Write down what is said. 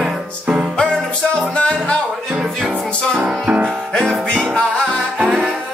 Earned himself a 9-hour interview from some FBI.